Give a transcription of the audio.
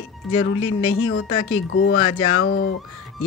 ज़रूरी नहीं होता कि गोवा जाओ।